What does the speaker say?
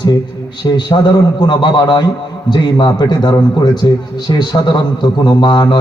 সে সাধারণ কোনো বাবা নয়, যেই মা পেটে ধারণ করেছে সে সাধারণত কোনো মা নয়।